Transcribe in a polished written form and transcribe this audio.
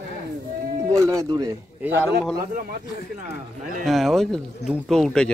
বোল্ডারে দূরে এই আরম্ভ হলো। হ্যাঁ, ওই তো দুটো উঠেছে।